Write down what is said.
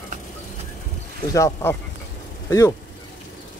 तुषार, आओ। आइयो।